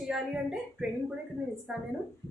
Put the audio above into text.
చేయాలి అంటే ట్రైనింగ్ కూడా ఇక్కడ నేను ఇస్తాను నేను.